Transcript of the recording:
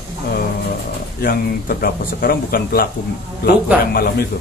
Yang terdapat sekarang bukan pelaku yang malam itu.